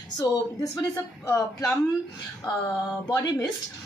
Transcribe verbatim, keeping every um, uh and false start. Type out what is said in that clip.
So this one is a uh, plum uh, body mist.